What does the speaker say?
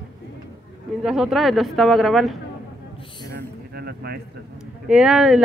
Mientras otra los estaba grabando. Eran las maestras, ¿no? Eran.